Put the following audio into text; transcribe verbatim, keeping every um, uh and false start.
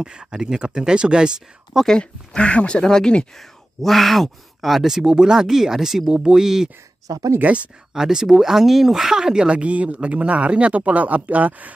Adiknya Kapten Kaiso guys. Oke, nah, masih ada lagi nih. Wow, ada si Boboiboy lagi, ada si Boboiboy. Siapa nih guys? Ada si Boboiboy angin. Wah, dia lagi lagi menari nih atau uh,